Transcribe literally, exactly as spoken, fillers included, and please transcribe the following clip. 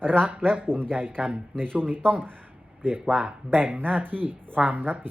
รักและห่วงใยกันในช่วงนี้ต้อง เรียกว่าแบ่งหน้าที่ความรับผิด